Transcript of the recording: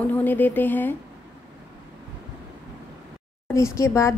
होने देते हैं। और इसके बाद।